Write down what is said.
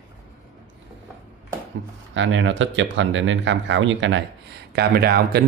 Anh em nào thích chụp hình thì nên tham khảo những cái này. Camera ống kính.